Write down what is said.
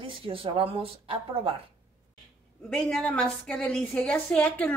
Delicioso, vamos a probar. Ve nada más qué delicia, ya sea que lo